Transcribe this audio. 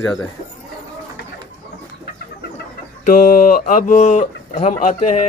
ज़्यादा है। तो अब हम आते हैं।